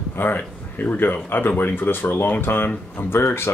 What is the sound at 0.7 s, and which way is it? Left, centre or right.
Speech, left.